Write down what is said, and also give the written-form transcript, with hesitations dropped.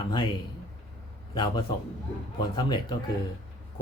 ำให้ เราประสบผลสำเร็จก็คือ